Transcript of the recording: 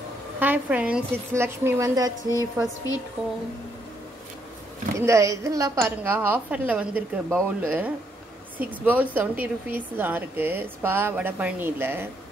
Hi friends, it's Lakshmi வந்தாச்சு for sweet home. இந்த இதெல்லாம் பாருங்கள், ஆஃபரில் வந்திருக்கு bowl. 6 Bowl 70 rupees தான் இருக்குது ஸ்பா வடபழனியில்.